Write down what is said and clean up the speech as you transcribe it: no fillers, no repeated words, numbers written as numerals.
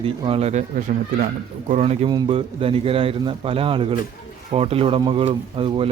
വളരെ വിഷമത്തിലാണ്. കൊറോണയ്ക്ക് മുമ്പ് ധനികരായിരുന്ന പല ആളുകളും ഹോട്ടൽ ഉടമകളും അതുപോലെ.